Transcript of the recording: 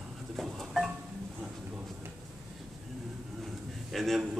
I don't have to do a lot of it. I don't have to do a lot of it. And then.